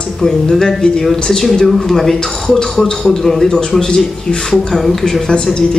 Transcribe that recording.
C'est pour une nouvelle vidéo. C'est une vidéo que vous m'avez trop trop trop demandé, donc je me suis dit il faut quand même que je fasse cette vidéo.